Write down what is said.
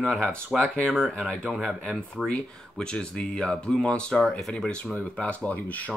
Not have Swackhammer, and I don't have M3, which is the Blue Monstar. If anybody's familiar with basketball, he was Sean